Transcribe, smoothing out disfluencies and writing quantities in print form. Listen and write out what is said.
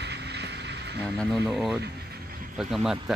Na nanonood, bagamat